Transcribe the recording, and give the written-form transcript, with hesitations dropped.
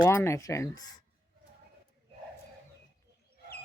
బాగున్నాయి ఫ్రెండ్స్.